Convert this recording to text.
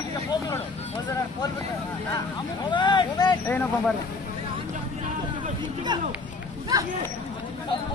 ಏನಪ್ಪ ಬರ್ರಿ.